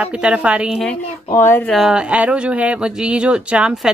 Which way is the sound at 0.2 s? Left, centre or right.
Right.